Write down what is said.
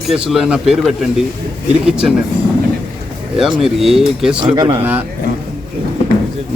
కేసులో అయినా పేరు పెట్టండి, ఇరికిచ్చండి అని. అయ్యా, మీరు ఏ కేసులో పెట్టినా.